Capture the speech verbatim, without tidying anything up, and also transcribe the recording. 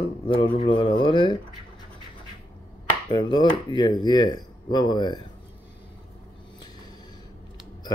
De los números ganadores, el dos y el diez. Vamos a ver.